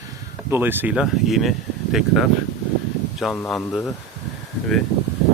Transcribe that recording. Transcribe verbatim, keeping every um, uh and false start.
Dolayısıyla yeni tekrar canlandığı ve